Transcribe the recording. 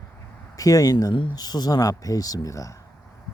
피어있는 수선 앞에 있습니다.